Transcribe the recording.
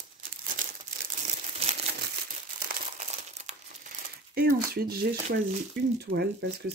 Et ensuite, j'ai choisi une toile parce que